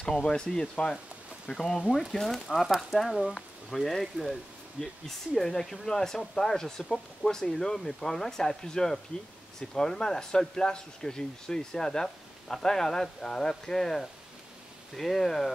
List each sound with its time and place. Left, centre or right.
0.0 s speech: centre
1.8 s speech: centre
2.1 s speech: centre